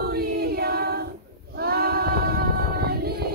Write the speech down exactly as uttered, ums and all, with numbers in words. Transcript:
Hallelujah.